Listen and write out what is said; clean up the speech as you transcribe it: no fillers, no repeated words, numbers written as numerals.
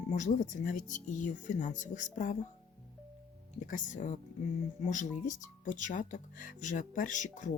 Можливо, це навіть і в фінансових справах. Якась можливість, початок, вже перші кроки.